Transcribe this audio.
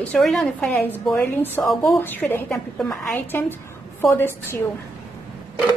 It's already on the fire, it's boiling, so I'll go straight ahead and prepare my items for the stew.